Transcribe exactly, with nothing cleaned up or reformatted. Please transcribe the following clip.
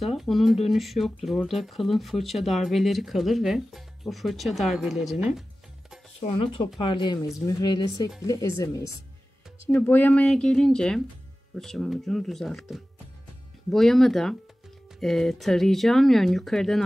Onun dönüşü yoktur. Orada kalın fırça darbeleri kalır ve o fırça darbelerini sonra toparlayamayız. Mührelesek bile ezemeyiz. Şimdi boyamaya gelince fırçamın ucunu düzelttim. Boyamada e, tarayacağım yön yukarıdan.